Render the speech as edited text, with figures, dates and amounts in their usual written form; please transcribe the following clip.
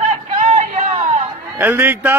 El dictador.